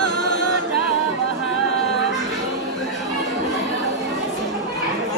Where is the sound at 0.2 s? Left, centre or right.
Left.